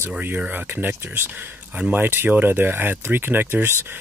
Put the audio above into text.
Or your connectors. On my Toyota, there I had three connectors.